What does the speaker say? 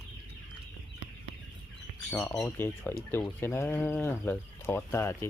Aub ces tshuav ib tug xwb na, lawv thov tag ces.